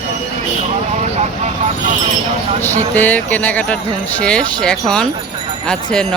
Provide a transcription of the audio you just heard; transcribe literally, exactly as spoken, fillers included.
শীতের কেনাকাটার ধুম শেষ, এখন আছে।